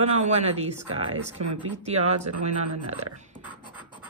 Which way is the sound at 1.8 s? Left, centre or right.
Centre.